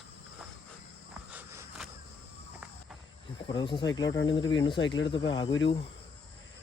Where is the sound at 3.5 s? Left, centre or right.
Centre.